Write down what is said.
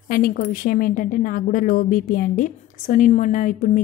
And ఇంకో విషయం ఏంటంటే నాకు కూడా లో బీపీ అండి. సో నేను మొన్న ఇప్పుడు మీకు